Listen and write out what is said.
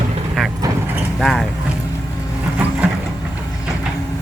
หัก ได้